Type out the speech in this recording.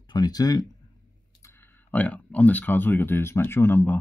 22. Oh yeah, on this card, all you got to do is match your number